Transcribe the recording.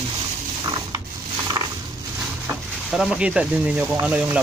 Para makita din ninyo kung ano yung laman.